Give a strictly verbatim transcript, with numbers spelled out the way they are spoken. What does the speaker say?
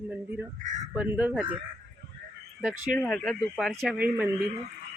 मंदिरं बंद झाली आहेत. दक्षिण भारतात दुपारच्या वेळी मंदिरं.